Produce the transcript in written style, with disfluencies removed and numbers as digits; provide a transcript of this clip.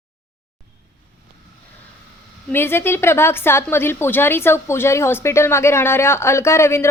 मिरजेतील प्रभाग 7 मधील पुजारी चौक पुजारी हॉस्पिटल मागे राहणाऱ्या अलका रवींद्र.